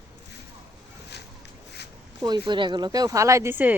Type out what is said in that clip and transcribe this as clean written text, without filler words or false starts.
কই পড়ে গেল? কেউ ফালাই দিছে?